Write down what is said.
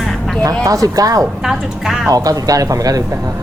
ฮะ99 9.9 อ๋อ 9.9ในฟังไป9.9